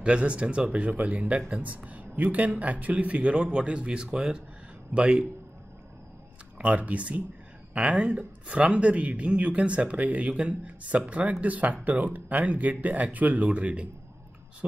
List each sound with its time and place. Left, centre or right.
0.0 s speech: centre
6.6 s speech: right